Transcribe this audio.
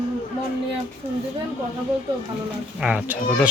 মন নিয়ে ফোন দিবেন, কথা বলতেও ভালো লাগবে। আচ্ছা, তো।